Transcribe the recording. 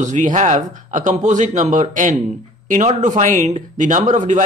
We have a composite number n. In order to find the number of